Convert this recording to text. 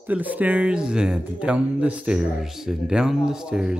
The stairs and down the stairs and down the stairs.